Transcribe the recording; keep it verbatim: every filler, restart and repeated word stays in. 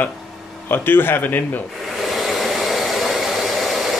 I do have an end mill.